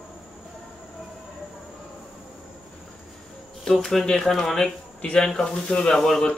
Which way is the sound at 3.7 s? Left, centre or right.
Centre.